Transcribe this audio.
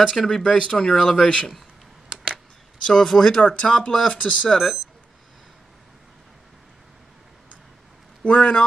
That's going to be based on your elevation. So if we'll hit our top left to set it, we're in